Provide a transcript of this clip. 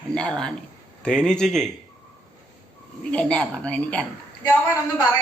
എന്നാ റാണി? തേനീച്ചയ്ക്കേ. എനിക്കെന്നാ പറഞ്ഞത്? എനിക്കറിയാം. ജോമോനൊന്നും.